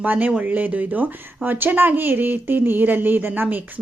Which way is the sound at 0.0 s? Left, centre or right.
Right.